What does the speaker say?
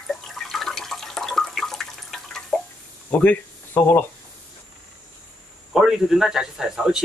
OK，烧火了。锅里头等它夹起菜烧起。